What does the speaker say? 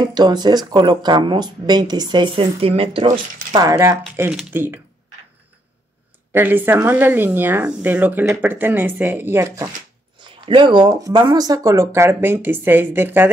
Entonces colocamos 26 centímetros para el tiro. Realizamos la línea de lo que le pertenece y acá. Luego vamos a colocar 26 de cadena.